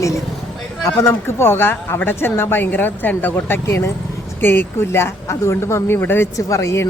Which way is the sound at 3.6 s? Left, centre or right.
Left.